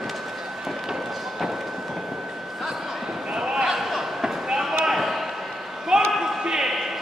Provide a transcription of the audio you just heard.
Давай! Давай! Корпус бей!